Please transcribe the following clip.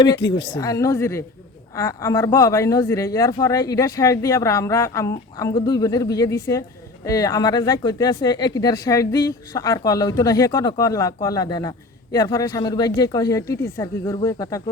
বিক্রি করছে? নজিরে, আমার বাবাই নজিরে। এর পরে ইটা শেষ দিয়ে আবার আমরা আমগো দুই বোনের বিয়ে দিছে। আমারে যাই কইতে আছে একিটার শেষ দি আর কলা হইতো না, হে কোনো কলা কলা দেয় না। এর পরে স্বামীর ভাই যে কয় হে টিটি স্যার কি করবো, এ কথা।